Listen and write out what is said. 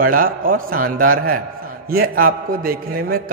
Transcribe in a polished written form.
बड़ा और शानदार है। यह आपको देखने में।